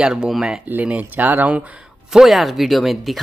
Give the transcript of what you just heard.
यार वो मैं लेने जा रहा हूँ, वो यार वीडियो में दिखा।